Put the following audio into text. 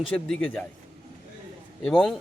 ধ্বংসের দিকে যায় এবং।